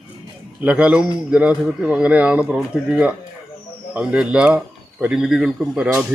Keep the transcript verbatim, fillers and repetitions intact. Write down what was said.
എല്ലാ കാലവും ജനാധിപത്യം അങ്ങനെയാണ് പ്രവർത്തിക്കുക. അതിന്റെ എല്ലാ പരിമിതികൾക്കും പരാധീ.